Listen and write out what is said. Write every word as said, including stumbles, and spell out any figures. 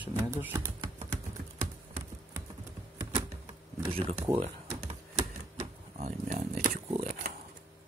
Ne drži. Drži ga kuler. Ali ja neću kulera.